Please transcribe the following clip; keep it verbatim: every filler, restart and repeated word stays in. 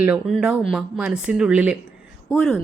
ഉണ്ടാവും ഉമ്മ മനസ്സിന്റെ ഉള്ളിൽ. ഓരോ.